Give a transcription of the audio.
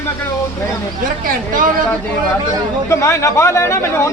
یار گھنٹہ ہو گیا توں کولے کھڑا۔ تے میں نفع لینا مینوں ہن۔